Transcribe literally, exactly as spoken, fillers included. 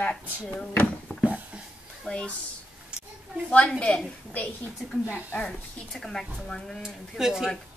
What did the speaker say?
Back to that place, London. They, he took him back, or he took him back to London, and people were Who's he? like,